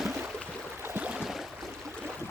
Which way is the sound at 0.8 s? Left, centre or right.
Right.